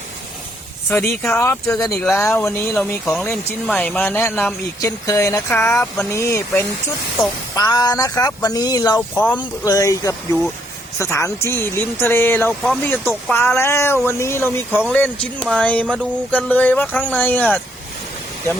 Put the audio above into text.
สวัสดีครับ เจอกันอีกแล้ว วันนี้เรามีของเล่นชิ้นใหม่มาแนะนำอีกเช่นเคยนะครับ วันนี้เป็นชุดตกปลานะครับ วันนี้เราพร้อมเลยกับอยู่สถานที่ริมทะเล เราพร้อมที่จะตกปลาแล้ว วันนี้เรามีของเล่นชิ้นใหม่มาดูกันเลยว่าข้างในอ่ะ จะ